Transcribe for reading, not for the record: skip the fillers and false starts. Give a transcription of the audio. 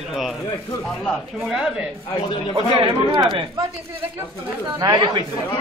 Alla. Hur många är vi? Okej, hur många är vi? Martin, ska vi veckla upp dem? Nej, vi skiter i det.